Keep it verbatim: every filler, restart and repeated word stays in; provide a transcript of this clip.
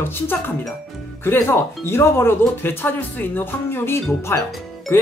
침착합니다. 그래서 잃어버려도 되찾을 수 있는 확률이 높아요. 그에